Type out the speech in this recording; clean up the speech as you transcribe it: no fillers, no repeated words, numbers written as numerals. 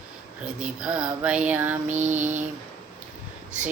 ഹൃദി ഭാവയാമി.